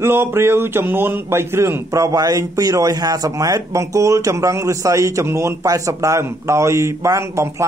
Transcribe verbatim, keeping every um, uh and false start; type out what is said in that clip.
លបរាវចំនួនបីគ្រឿងប្រវែងពីររយហាសិបម៉ែត្របង្គោលចម្រឹងឫស្សីចំនួនប៉ែតសិបដើមដោយបានបំផ្លាញ។